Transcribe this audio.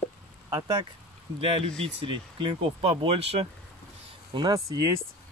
А так, для любителей клинков побольше, у нас есть.